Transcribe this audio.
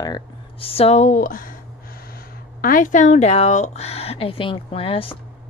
So I found out, I think last